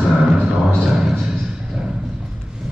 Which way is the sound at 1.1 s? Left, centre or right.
Centre.